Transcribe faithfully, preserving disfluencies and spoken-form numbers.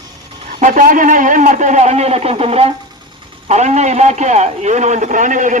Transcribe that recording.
ಮತ್ತೆ ಹಾಗೇನೆ ಏನ್ ಮಾಡ್ತಾ ಇದೆ ಅರಣ್ಯ ಇಲಾಖೆ ಅಂತಂದ್ರೆ, ಅರಣ್ಯ ಇಲಾಖೆಯ ಏನು ಒಂದು ಪ್ರಾಣಿಗಳಿಗೆ.